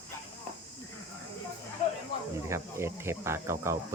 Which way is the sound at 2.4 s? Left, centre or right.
Centre.